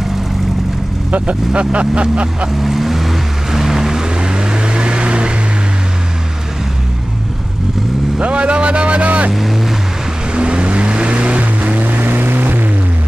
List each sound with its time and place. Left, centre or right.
1.1 s speech: right
2.6 s vehicle: centre
8.2 s speech: right
9.3 s speech: centre
10.3 s vehicle: right